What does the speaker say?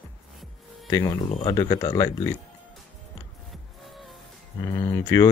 Tengok dulu ada ke tak light bleed. Viewer.